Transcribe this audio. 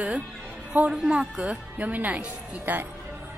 ホールマーク読めない。聞きたい。